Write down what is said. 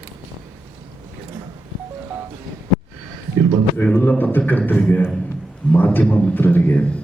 ಇಲ್ಲಿ ಬಂದಿರೋ ಎಲ್ಲ ಪತ್ರಕರ್ತರಿಗೆ, ಮಾಧ್ಯಮ ಮಿತ್ರರಿಗೆ.